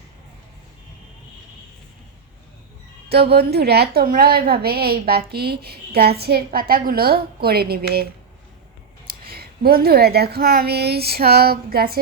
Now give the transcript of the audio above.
তো বন্ধুরা, তোমরাও এভাবে এই বাকি গাছের পাতাগুলো করে নিবে। বন্ধুরা দেখো, আমি এই সব গাছের